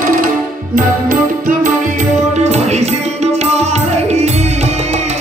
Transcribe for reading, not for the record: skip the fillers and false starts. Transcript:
நல்முத்து மணியோடு ஒளி சிந்தும் மாலை.